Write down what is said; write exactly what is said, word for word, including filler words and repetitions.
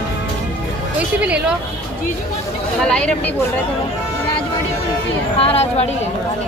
कोई सी भी ले लो। मलाई रबड़ी बोल रहे थे वो। राजवाड़ी कुल्फी है। हाँ राजवाड़ी ले लो।